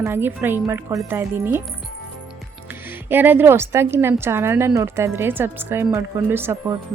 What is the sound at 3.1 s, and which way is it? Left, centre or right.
Speech, centre.